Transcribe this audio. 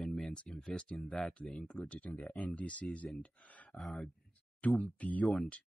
Governments invest in that, they include it in their NDCs and do beyond.